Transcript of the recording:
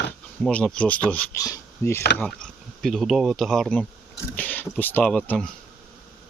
Можна просто їх підгодовувати гарно, поставити.